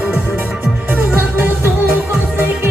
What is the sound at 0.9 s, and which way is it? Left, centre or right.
Music, right.